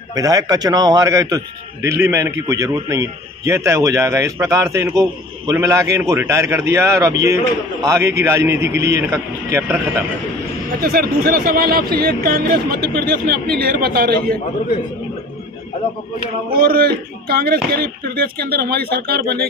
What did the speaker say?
विधायक का चुनाव हार गए तो दिल्ली में इनकी कोई ज़रूरत नहीं है, यह तय हो जाएगा। इस प्रकार से इनको कुल मिला के इनको रिटायर कर दिया और अब ये आगे की राजनीति के लिए इनका चैप्टर खत्म है। अच्छा सर, दूसरा सवाल आपसे, ये कांग्रेस मध्य प्रदेश में अपनी लहर बता रही है और कांग्रेस कह रही प्रदेश के अंदर हमारी सरकार बनेगी।